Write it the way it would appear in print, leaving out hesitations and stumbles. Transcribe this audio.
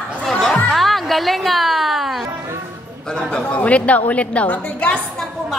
Ah, ang galing ah. Tanong daw, tanong. Ulit daw, ulit daw. Matigas ng.